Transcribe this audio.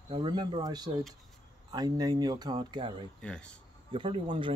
Now remember I said I name your card Gary? Yes. You're probably wondering